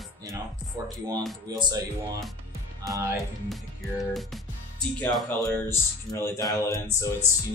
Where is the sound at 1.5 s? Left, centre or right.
Centre.